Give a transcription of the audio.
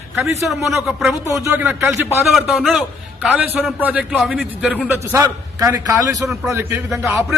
కనీసం మొన్న ఒక ప్రభుత్వ ఉద్యోగి నాకు కలిసి బాధపడతా ఉన్నాడు, కాళేశ్వరం ప్రాజెక్టులో అవినీతి జరుగుండొచ్చు సార్, కానీ కాళేశ్వరం ప్రాజెక్ట్ ఏ విధంగా ఆపరేట్